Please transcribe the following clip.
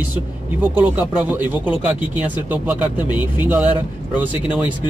Isso, e vou colocar aqui quem acertou o placar também. Enfim, galera, para você que não é inscrito